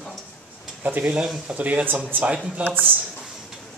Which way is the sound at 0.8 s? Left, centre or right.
Right.